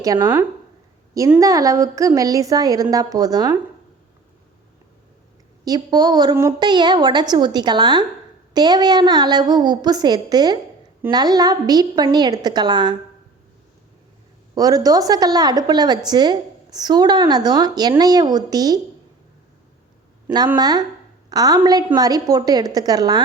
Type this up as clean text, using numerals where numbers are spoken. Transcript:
வைக்கணும். இந்த அளவுக்கு மெல்லிசாக இருந்தால் போதும். இப்போது ஒரு முட்டையை உடச்சி ஊற்றிக்கலாம். தேவையான அளவு உப்பு சேர்த்து நல்லா பீட் பண்ணி எடுத்துக்கலாம். ஒரு தோசைக்கல்லை அடுப்பில் வச்சு சூடானதும் எண்ணெயை ஊற்றி நம்ம ஆம்லெட் மாதிரி போட்டு எடுத்துக்கிறலாம்.